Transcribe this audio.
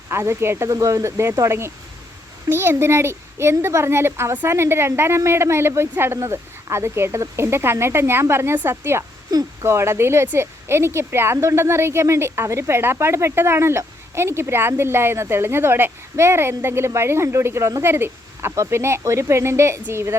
അത് കേട്ടതും ഗോവിന്ദ് ദേ തുടങ്ങി, നീ എന്തിനാടി എന്ത് പറഞ്ഞാലും അവസാനം എന്റെ രണ്ടാനമ്മയുടെ മേലെ പോയി ചാടുന്നത്? അത് കേട്ടതും എന്റെ കണ്ണേട്ടൻ ഞാൻ പറഞ്ഞത് സത്യമാണ്. കോടതിയിൽ വെച്ച് എനിക്ക് പ്രാന്തുണ്ടെന്നറിയിക്കാൻ വേണ്ടി അവർ പെടാപ്പാട് പെട്ടതാണല്ലോ. എനിക്ക് പ്രാന്തില്ല എന്ന് തെളിഞ്ഞതോടെ വേറെ എന്തെങ്കിലും വഴി കണ്ടുപിടിക്കണമെന്ന് കരുതി. അപ്പോൾ പിന്നെ ഒരു പെണ്ണിന്റെ ജീവിതം.